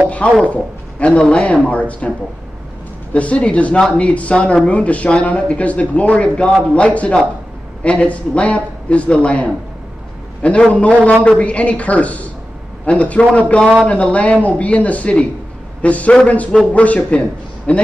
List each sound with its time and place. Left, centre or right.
0.4 s a man's voice: left